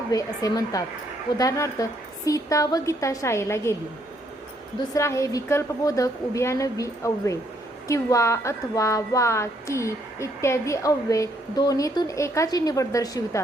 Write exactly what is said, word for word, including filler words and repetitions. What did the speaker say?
अव्यय असे म्हणतात. उदाहरणार्थ, सीता व गीता शाळेला गेली. दुसरा आहे विकल्पबोधक उभयान्वयी अव्यय. किंवा, अथवा, वा, की इत्यादी अव्यय दोन्हीतून एकाची निवड दर्शवितात.